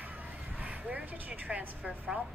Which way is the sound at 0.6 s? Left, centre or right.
Right.